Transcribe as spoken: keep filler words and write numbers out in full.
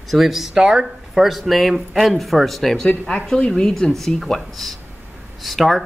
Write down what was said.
So we have start, first name, end first name. So it actually reads in sequence. Start.